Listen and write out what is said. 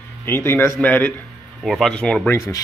Anything that's matted, or if I just want to bring some